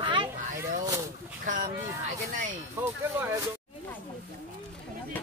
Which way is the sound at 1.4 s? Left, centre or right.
Right.